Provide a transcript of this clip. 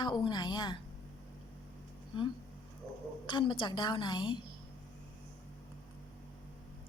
องค์ไหนอ่ะ ท่านมาจากดาวไหน?